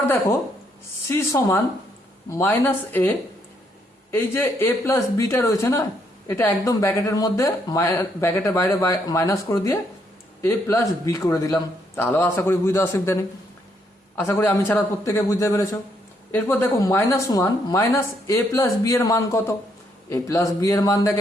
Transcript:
দেখো, সি সমান মাইনাস এ, এই যে এ প্লাস বিটা রয়েছে না, এটা একদম ব্র্যাকেটের মধ্যে, ব্র্যাকেটের বাইরে মাইনাস করে দিয়ে এ প্লাস বি করে দিলাম। তাহলেও আশা করি বুঝতে অসুবিধা নেই। আশা করি আমি ছাড়া প্রত্যেকে বুঝতে পেরেছো। এরপর দেখো, -1 minus A plus B এর মান কত? এ প্লাস বি এর মান দেখে।